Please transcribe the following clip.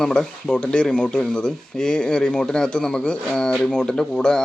നമ്മുടെ ബോട്ടിന്റെ റിമോട്ട് വരുന്നത്. ഈ റിമോട്ടിനകത്ത് നമുക്ക് റിമോട്ടിന്റെ കൂടെ.